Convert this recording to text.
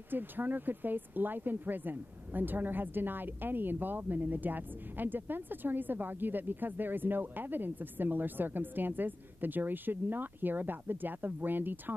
Turner could face life in prison. Len Turner has denied any involvement in the deaths, and defense attorneys have argued that because there is no evidence of similar circumstances, the jury should not hear about the death of Randy Thomas.